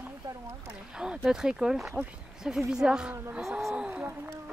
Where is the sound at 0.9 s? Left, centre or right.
Centre.